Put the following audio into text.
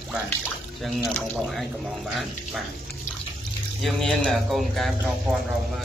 បាទអញ្ចឹងបងបងអាចកំងបានបាទយើងមានកូនកែបរាប់ពាន់រាប់ម៉ឺន។